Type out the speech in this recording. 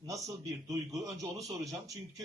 Nasıl bir duygu? Önce onu soracağım. Çünkü